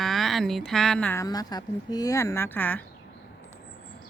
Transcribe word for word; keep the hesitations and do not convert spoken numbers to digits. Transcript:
อันนี้ท่าน้ำนะคะเพื่อนๆนะคะ